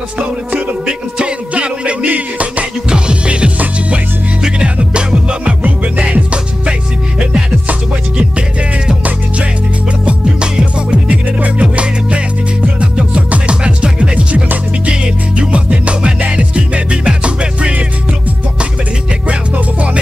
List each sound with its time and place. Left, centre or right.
0.2 s music: right
3.3 s music: right
10.6 s music: right
19.2 s music: right